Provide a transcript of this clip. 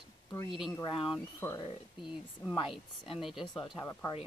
breeding ground for these mites, and they just love to have a party.